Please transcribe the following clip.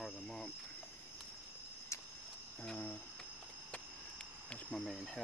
Them up. That's my main.